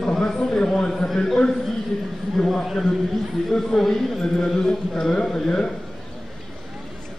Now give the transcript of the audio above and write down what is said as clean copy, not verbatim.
Par Vincent Méran, elle s'appelle Olfi, c'est une fille du remarquable Ulysse et Euphorie, on a vu la 2 ans tout à l'heure d'ailleurs.